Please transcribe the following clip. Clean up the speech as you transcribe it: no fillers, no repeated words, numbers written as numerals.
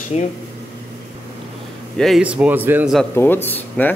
E é isso, boas vendas a todos, né?